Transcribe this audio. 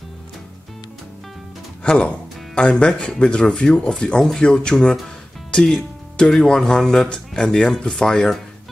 Hello, I'm back with a review of the Onkyo tuner T3100 and the amplifier